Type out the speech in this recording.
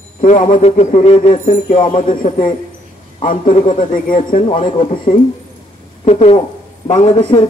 কেউ আমাদেরকে ফিরিয়ে দিয়েছেন, কেউ আমাদের সাথে আন্তরিকতা দেখিয়েছেন অনেক অফিসেই। কিন্তু বাংলাদেশের।